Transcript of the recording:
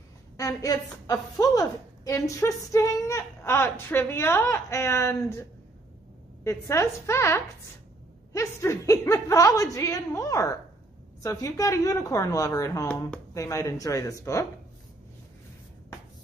And it's full of interesting trivia, and it says facts, history, mythology, and more. So if you've got a unicorn lover at home, they might enjoy this book.